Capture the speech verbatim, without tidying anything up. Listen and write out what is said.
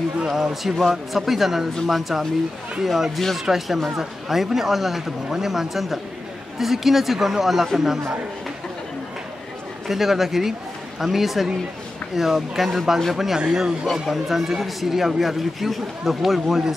शिव सबैजनाले चाहिँ मान्छ, हामी जिसस क्राइस्टलाई मान्छ, हामी पनि अल्लाहलाई त भगवानै मान्छ नि त। त्यसो किन चाहिँ गर्नु अल्लाहको नाममा? त्यसले गर्दाखेरि हामी यसरी क्यान्डल बालेर पनि हामी यो भन्न चाहन्छौँ कि Syria, we are with you, the whole world is.